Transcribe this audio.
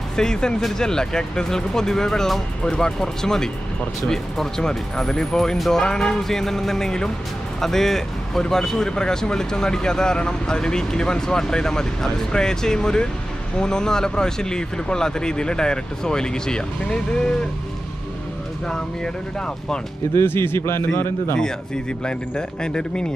Size അനുസരിച്ചല്ല, കാക്ടസുകൾക്ക് പൊതുവെ വെള്ളം ഒരുപാട് കുറച്ച് മതി. കുറച്ച് മതി. അതിലിപ്പോൾ ഇൻഡോർ ആണ് യൂസ് ചെയ്യുന്നുണ്ടെന്നുണ്ടെങ്കിലും അത് ഒരുപാട് സൂര്യപ്രകാശം വെളിച്ചൊന്നും അടിക്കാത്ത കാരണം അതിൽ weekly once water ചെയ്താൽ മതി. അത് സ്പ്രേ ചെയ്യുമ്പോൾ ഒരു മൂന്നോ നാലോ പ്രാവശ്യം ലീഫിൽ കൊള്ളാത്ത രീതിയിൽ ഡയറക്റ്റ് സോയിലേക്ക് ചെയ്യാം. പിന്നെ ഇത് ജാമിയയുടെ ഒരു ഡാഫാണ്. ഇത് CC plant എന്ന് പറയുന്നത് ഇതാണോ? CC പ്ലാന്റിന്റെ അതിന്റെ ഒരു മിനി.